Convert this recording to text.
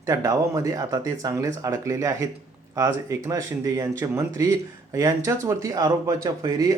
त्या डावामध्ये आता ते चांगलेच अडकलेले आहेत. आज एकनाथ शिंदे यांचे मंत्री यांच्याचवरती आरोपाच्या फैरी.